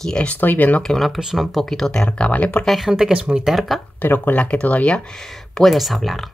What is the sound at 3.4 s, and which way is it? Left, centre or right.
Speech, centre.